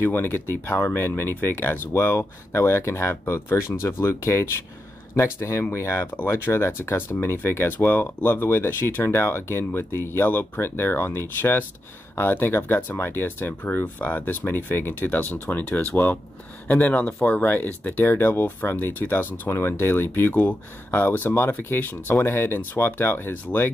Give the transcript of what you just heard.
Do want to get the Power Man minifig as well. That way I can have both versions of Luke Cage. Next to him we have Elektra. That's a custom minifig as well. Love the way that she turned out, again with the yellow print there on the chest. I think I've got some ideas to improve this minifig in 2022 as well. And then on the far right is the Daredevil from the 2021 Daily Bugle with some modifications. I went ahead and swapped out his legs.